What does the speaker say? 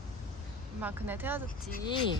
엄마 그네 태워줬지?